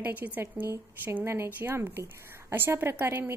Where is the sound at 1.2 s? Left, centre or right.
Right.